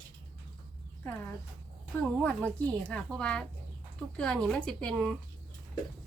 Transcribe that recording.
ก็ เพิ่งงวดเมื่อกี้ค่ะ เพราะว่าทุกเทื่อนี่มันสิเป็น